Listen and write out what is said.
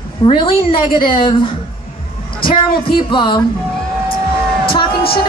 Really negative, terrible people talking shit.